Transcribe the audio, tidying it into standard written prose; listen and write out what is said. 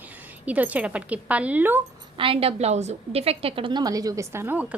ఇది వచ్చేటప్పటికి పళ్ళు and blouse. Defect ఎక్కడుందో మళ్ళీ చూపిస్తాను. ఒక.